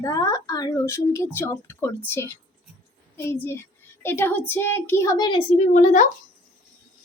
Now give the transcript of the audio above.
আদা আর রসুনকে চপড করছে। এই যে এটা হচ্ছে কি হবে রেসিপি বলে দাও।